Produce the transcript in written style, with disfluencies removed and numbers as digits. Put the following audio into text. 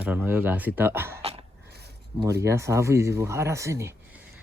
কারণ ওই গাছ ইতা মরিয়া সাফ অই যিবো, আর আছে নি।